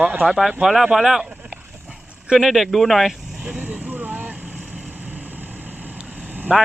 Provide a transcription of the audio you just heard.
ถอยไปพอแล้วพอแล้ว ขึ้นให้เด็กดูหน่อย ได้